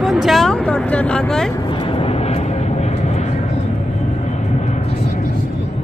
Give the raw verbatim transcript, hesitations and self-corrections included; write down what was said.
যাও দরজা লাগায়।